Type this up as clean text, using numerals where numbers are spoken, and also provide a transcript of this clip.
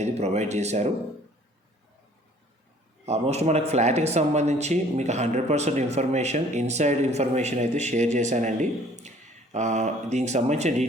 Provide చేశారు. Almost మనకు ఫ్లాట్కి సంబంధించి మీకు 100% information, inside information అయితే షేర్ చేశానండి. దీనికి సంబంధించిన.